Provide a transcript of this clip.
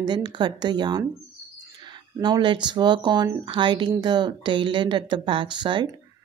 Then cut the yarn. Now let's work on hiding the tail end at the back side.